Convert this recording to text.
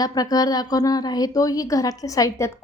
प्रकार दाखवणार आहे, तोही घरातल्या साहित्यात.